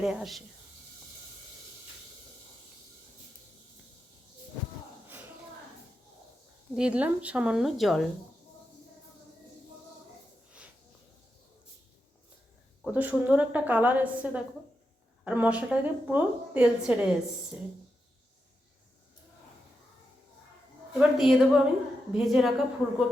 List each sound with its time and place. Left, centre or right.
0.0 s a woman's voice: centre
6.7 s a woman's voice: centre
12.8 s a woman's voice: centre
21.0 s a woman's voice: centre